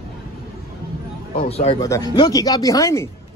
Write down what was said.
Oh, sorry about that. Look, he got behind me.